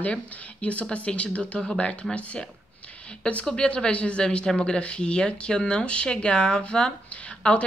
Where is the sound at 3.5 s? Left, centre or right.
Left.